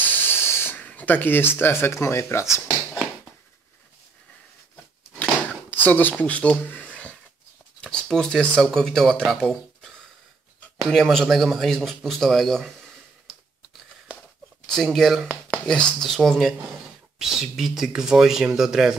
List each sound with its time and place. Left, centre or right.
0.0 s spray: left
0.8 s speech: left
5.7 s speech: left
7.8 s a sound: centre
8.7 s speech: centre
10.9 s speech: centre
14.8 s speech: centre